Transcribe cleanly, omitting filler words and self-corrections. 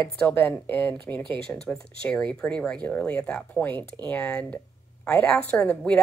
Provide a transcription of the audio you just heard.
I'd still been in communications with Sherry pretty regularly at that point, and I had asked her, and we'd